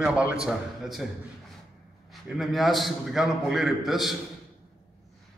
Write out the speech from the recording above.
Μια μπαλίτσα, έτσι. Είναι μια άσκηση που την κάνουν πολλοί ρίπτες.